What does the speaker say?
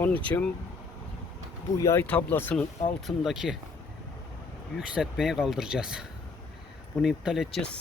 Onun için bu yay tablasının altındaki yükseltmeyi kaldıracağız. Bunu iptal edeceğiz.